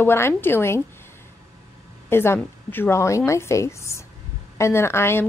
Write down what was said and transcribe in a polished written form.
What I'm doing is I'm drawing my face, and then I am